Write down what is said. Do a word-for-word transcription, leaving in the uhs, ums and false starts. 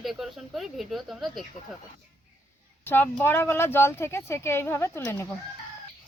Decoration করি, video তোমরা দেখতে থাকো। সব বড়াগুলো জল থেকে ছেঁকে এইভাবে তুলে নেব।